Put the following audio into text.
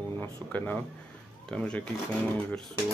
Nosso canal. Estamos aqui com um inversor.